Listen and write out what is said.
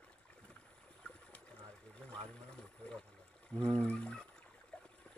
4 KG মাছ মানে মুখের কথা না। হুম।